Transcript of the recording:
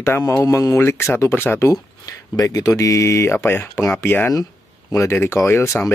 Kita mau mengulik satu persatu, baik itu di apa ya, pengapian, mulai dari koil sampai